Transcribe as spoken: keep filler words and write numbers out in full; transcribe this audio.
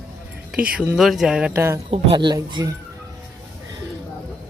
কি সুন্দর জায়গাটা, খুব ভালো লাগছে।